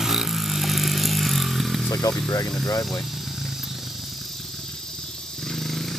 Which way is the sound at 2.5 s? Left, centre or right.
Centre.